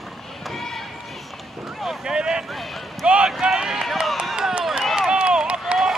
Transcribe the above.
Go, Caden. Go, Caden. Go, up.